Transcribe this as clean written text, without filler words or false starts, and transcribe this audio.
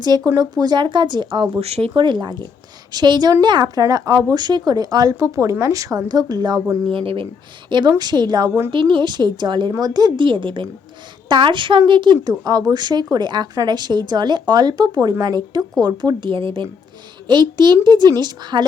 যে কোনো পূজার কাজে অবশ্যই করে লাগে। সেই জন্যে আপনারা অবশ্যই করে অল্প পরিমাণ সন্ধক লবণ নিয়ে নেবেন এবং সেই লবণটি নিয়ে সেই জলের মধ্যে দিয়ে দেবেন। তার সঙ্গে কিন্তু অবশ্যই করে আপনারা সেই জলে অল্প পরিমাণ একটু কর্পূর দিয়ে দেবেন। এই তিনটি জিনিস ভালো।